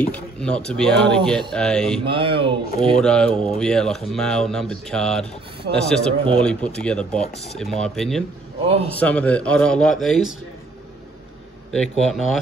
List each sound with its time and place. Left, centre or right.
0.0 s speech: centre
2.0 s speech: centre
3.0 s speech: centre
8.6 s speech: right
9.0 s speech: centre
11.7 s speech: centre